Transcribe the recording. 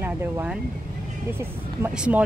Another one. This is small.